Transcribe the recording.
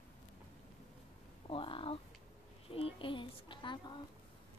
Wow, she is clever.